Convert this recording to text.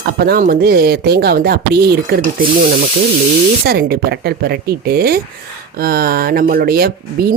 அப்போ தான் வந்து தேங்காய் வந்து அப்படியே இருக்கிறது தெரியும் நமக்கு. லேசாக 2 பிரட்டல் பிரட்டிட்டு நம்மளுடைய.